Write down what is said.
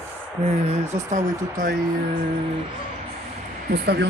Zostały tutaj postawione.